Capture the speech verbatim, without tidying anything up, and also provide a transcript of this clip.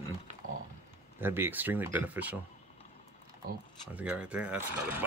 On. That'd be extremely beneficial. Oh. What you got right there? That's another button.